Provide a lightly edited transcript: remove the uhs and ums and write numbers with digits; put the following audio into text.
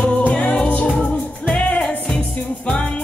Count your blessings to find.